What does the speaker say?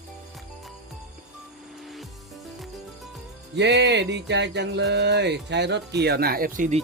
เย้ดีใจจังเลย ใช้รถเกี่ยวนะ FC ดี